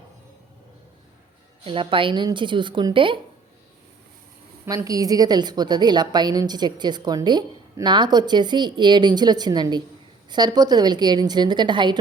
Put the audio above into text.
ఇలా పైనుంచి చూసుకుంటే మనకి ఈజీగా తెలిసిపోతుంది. ఇలా పైనుంచి చెక్ చేసుకోండి. నాకు వచ్చేసి 7 ఇంచులు వచ్చిందండి. సరిపోతుంది వీళ్ళకి 7 ఇంచులు, ఎందుకంటే హైట్.